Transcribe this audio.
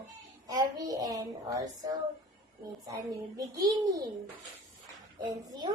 Every end also means a new beginning. And see you.